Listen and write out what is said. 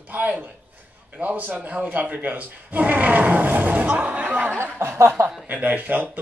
Pilot. And all of a sudden the helicopter goes, and I felt the